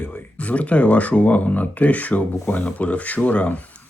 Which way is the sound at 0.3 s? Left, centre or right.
Left.